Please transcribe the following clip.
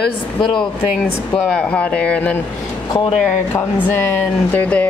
Those little things blow out hot air, and then cold air comes in through there.